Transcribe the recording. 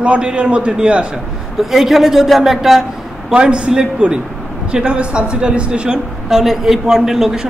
Plot এরিয়ার মধ্যে নিয়ে আসা। তো এইখানে যদি আমি একটা পয়েন্ট সিলেক্ট করি, সেটা হবে সাবসিডিয়ারি স্টেশন। তাহলে এই পয়েন্টের লোকেশন।